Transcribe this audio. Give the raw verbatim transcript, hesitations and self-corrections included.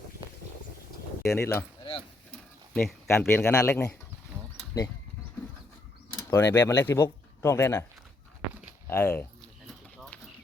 เดือนนิดเรา นี่การเปลี่ยนขนาดเล็กนี่ นี่ พอในแบบมันเล็กที่บกท้องเต้นอ่ะ เออ